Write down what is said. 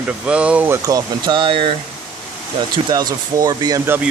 DeVoe at Kaufman Tire. Got a 2004 BMW